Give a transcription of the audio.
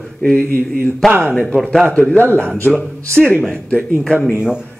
il pane portatogli dall'angelo, si rimette in cammino.